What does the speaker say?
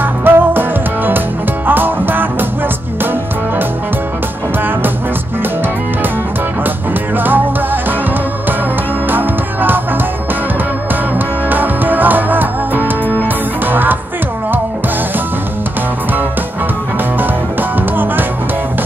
All about the whiskey, about the whiskey. But I feel all right. I feel all right. I feel all right. I feel all right. Come on, Mike.